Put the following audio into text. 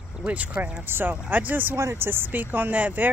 Witchcraft. So I just wanted to speak on that. Very